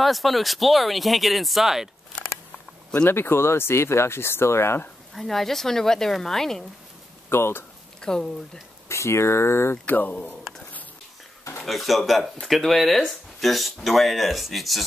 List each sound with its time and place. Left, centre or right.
0.0 s speech: centre
3.1 s speech: left
5.1 s a woman's voice: centre
7.2 s speech: left
8.0 s speech: centre
8.8 s speech: left
9.9 s speech: left
11.6 s speech: centre